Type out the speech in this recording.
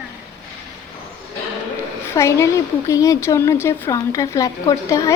Finally বুকিংয়ের জন্য যে ফর্মটা ফিল আপ করতে হয়।